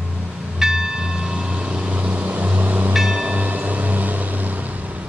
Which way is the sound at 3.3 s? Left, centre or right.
Right.